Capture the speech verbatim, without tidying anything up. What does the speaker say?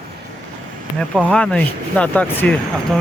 Непоганий. Да, так ці автомобілі.